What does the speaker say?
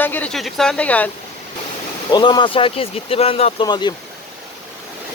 Geri çocuk, sen de gel. Olamaz, herkes gitti, ben de atlamalıyım.